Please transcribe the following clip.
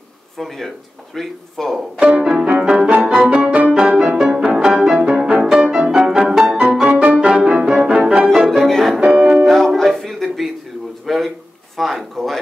From here, 3, 4. Good, again. Now I feel the beat, it was very fine, correct.